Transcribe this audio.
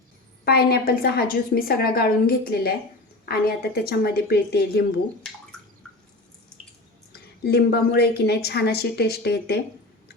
पायनॅपलचा हा ज्यूस मी सगळा गाळून घेतलेला आहे आणि आता त्याच्यामध्ये पिळते लिंबू. लिंबामुळे की नाही छान अशी टेस्ट येते.